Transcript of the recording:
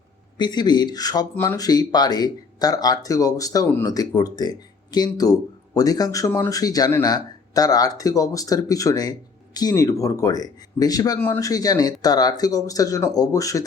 পৃথিবীর সব মানুষই পারে তার আর্থিক অবস্থা উন্নতি করতে, কিন্তু অধিকাংশ মানুষই জানে না তার আর্থিক অবস্থার পিছনে কী নির্ভর করে। বেশিরভাগ মানুষই জানে তার আর্থিক অবস্থার জন্য অবশ্যই।